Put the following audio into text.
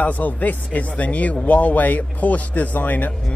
Basel, this is the new Huawei Porsche Design